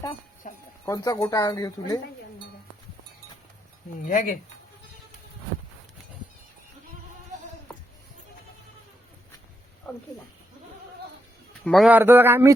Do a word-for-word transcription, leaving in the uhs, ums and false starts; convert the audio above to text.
कोणचा गोटा घे तुले? घ्या घे. मग अर्धा काय मी.